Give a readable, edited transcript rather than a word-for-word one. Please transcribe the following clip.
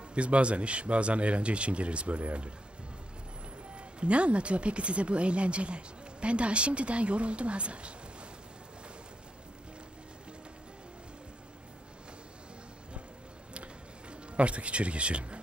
Biz bazen iş, bazen eğlence için geliriz böyle yerlere. Ne anlatıyor peki size bu eğlenceler? Ben daha şimdiden yoruldum Hazar. Artık içeri geçelim.